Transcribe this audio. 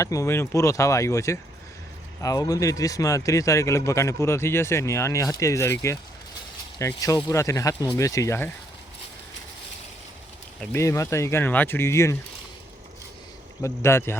પાંચમો મહિનો પૂરો થવા આવ્યો છે. આ 29 30માં 30 તારીખે લગભગ આને પૂરો થઈ જશે ને આની 27 તારીખે કંઈક 6 પૂરા થઈને સાતમો બેસી જશે. બે માતાજી કારણે વાછડી રહ્યું ને બધાથી.